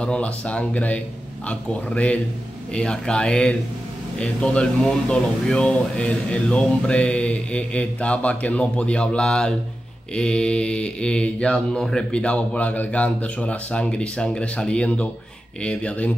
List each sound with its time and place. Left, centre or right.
0.0 s speech: left